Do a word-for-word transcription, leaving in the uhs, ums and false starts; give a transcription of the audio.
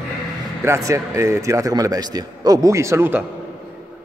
Grazie e tirate come le bestie. Oh, Bughi, saluta!